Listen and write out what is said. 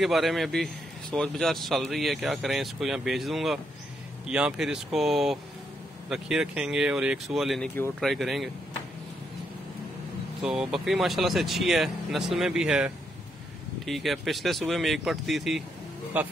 के बारे में अभी सोच विचार चल रही है, क्या करें इसको, या बेच दूंगा या फिर इसको रखिए रखेंगे और एक सुआ लेने की और ट्राई करेंगे। तो बकरी माशाल्लाह से अच्छी है, नस्ल में भी है, ठीक है। पिछले सुबह में एक पट दी थी, काफ़ी।